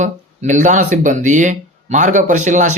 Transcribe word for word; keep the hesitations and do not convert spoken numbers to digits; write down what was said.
ನಿಲ್ದಾಣ ಸಿಬ್ಬಂದಿ, ಮಾರ್ಗ ಪರಿಶೀಲನಾ.